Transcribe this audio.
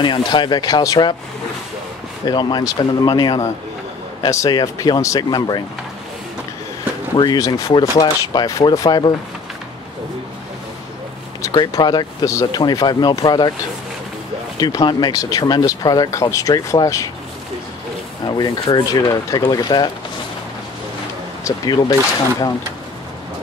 Money on Tyvek house wrap. They don't mind spending the money on a SAF peel and stick membrane. We're using Fortiflash by Fortifiber. It's a great product. This is a 25 mil product. DuPont makes a tremendous product called Straight Flash. We'd encourage you to take a look at that. It's a butyl-based compound.